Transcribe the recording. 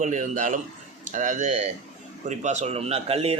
இருந்தாலும், அதாவது குறிப்பாக சொல்லணும்னா கல்லீரல்.